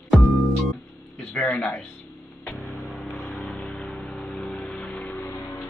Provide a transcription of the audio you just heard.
Is very nice.